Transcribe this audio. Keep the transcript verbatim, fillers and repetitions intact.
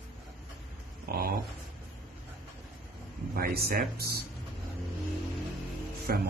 Of biceps femoris.